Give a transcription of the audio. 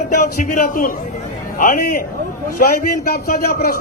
त्या शिबिरातून आणि सोयाबीन कापसाच्या प्रश्न.